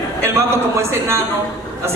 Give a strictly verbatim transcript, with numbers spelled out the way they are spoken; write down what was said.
El vato como es enano, así.